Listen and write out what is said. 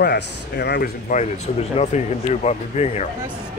Press, and I was invited, so there's nothing you can do about me being here.